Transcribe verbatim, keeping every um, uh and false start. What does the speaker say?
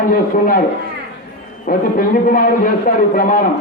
చేస్తున్నారు. ప్రతి పెళ్లి కుమారుడు చేస్తాడు ఈ ప్రమాణం.